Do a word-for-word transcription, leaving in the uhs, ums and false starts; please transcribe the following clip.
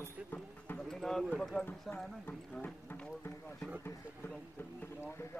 لیکن آپ پکا ایسا ہے نا جی۔